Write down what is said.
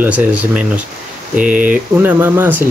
Hacerse menos. Una mama se